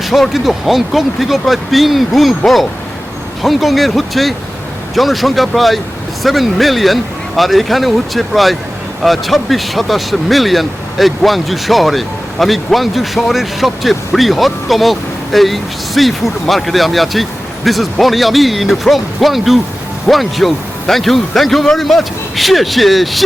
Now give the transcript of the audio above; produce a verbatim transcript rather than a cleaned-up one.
শহর কিন্তু হংকং থেকেও প্রায় তিন গুণ বড়। হংকংয়ের হচ্ছে জনসংখ্যা প্রায় সেভেন মিলিয়ন, আর এখানে হচ্ছে প্রায় ছাব্বিশ সাতাশ মিলিয়ন এই গুয়াংজু শহরে। আমি গুয়াংজু শহরের সবচেয়ে বৃহত্তম এই সি ফুড মার্কেটে আমি আছি। This is Boni Amin from Guangdu, Guangzhou. Thank you, thank you very much. 谢谢。